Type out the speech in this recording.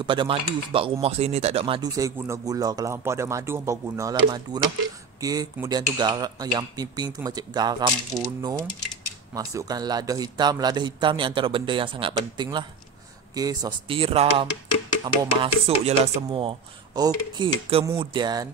Kepada madu, sebab rumah saya ni tak ada madu, saya guna gula. Kalau hampa ada madu, hampa gunalah madu noh. Okey, kemudian tu garam yang pink-pink tu macam garam gunung. Masukkan lada hitam. Lada hitam ni antara benda yang sangat penting lah. Okey, sos tiram. Hampa masuk je lah semua. Okey, kemudian.